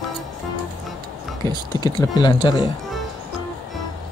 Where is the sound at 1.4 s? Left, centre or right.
Centre.